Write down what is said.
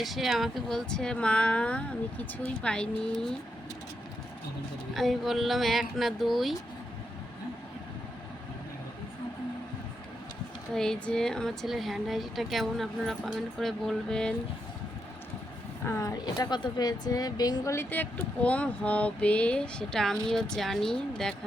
এসে আমাকে বলছে, মা আমি কিছুই পাইনি। আমি বললাম 1 না 2। তো এই যে আমার ছেলের হ্যান্ডরাইটিংটা কেমন আপনারা কমেন্ট করে বলবেন। আর এটা কত পেয়েছে? বেঙ্গলিতে একটু কম হবে সেটা আমিও জানি, দেখা।